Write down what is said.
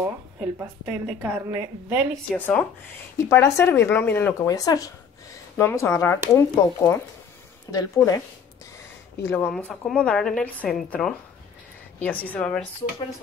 El pastel de carne delicioso. Y para servirlo, miren lo que voy a hacer. Vamos a agarrar un poco del puré y lo vamos a acomodar en el centro. Y así se va a ver súper,